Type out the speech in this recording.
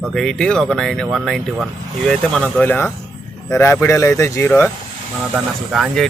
ఒక 80, ఒక 191. ఇవైతే మనం తోలాం. ర్యాపిడోలో అయితే 0. మనం దాన్ని అసలు ఆన్.